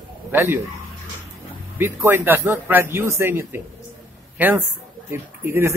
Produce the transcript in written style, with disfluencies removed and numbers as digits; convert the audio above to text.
Value. Bitcoin does not produce anything. Hence, it is